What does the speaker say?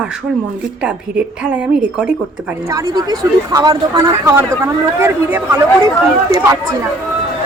আসল মন্দিরটা ভিড়ের ঠেলায় আমি রেকর্ডই করতে পারি না। চারিদিকে শুধু খাবার দোকান আর খাবার দোকান, আর লোকের ভিড়ে ভালো করে ঘুরতে পারছি না।